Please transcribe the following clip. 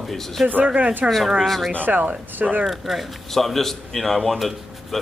Because they're Pieces, correct. gonna turn it around and Some pieces no. resell it, so Right. they're, right. So I'm just, I wanted to,